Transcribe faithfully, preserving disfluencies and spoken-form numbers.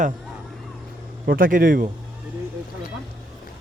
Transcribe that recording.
রোডটা কেটে হইব।